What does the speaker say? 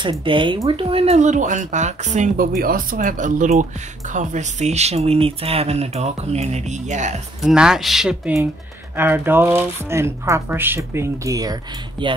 Today we're doing a little unboxing, but we also have a little conversation we need to have in the doll community. Yes, not shipping our dolls and proper shipping gear. Yes.